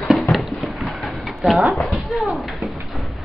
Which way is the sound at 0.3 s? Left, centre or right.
Centre.